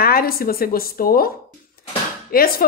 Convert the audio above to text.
Se você gostou. Esse foi